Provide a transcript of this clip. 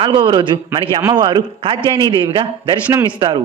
నాలుగవ రోజు మనకి అమ్మవారు కాత్యాయని దేవిగా దర్శనం ఇస్తారు.